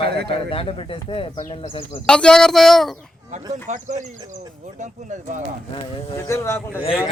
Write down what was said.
దాంట్లో పెట్టేస్తే పల్లెల్లో సరిపోతుంది. జాగ్రత్త. పట్టుకొని పట్టుకొని.